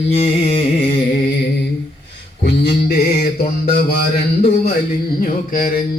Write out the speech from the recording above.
കുഞ്ഞിന്റെ തൊണ്ട വരണ്ടു വലിഞ്ഞു കരഞ്ഞ.